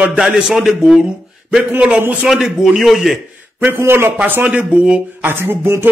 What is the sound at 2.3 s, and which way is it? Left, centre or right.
Speech, centre.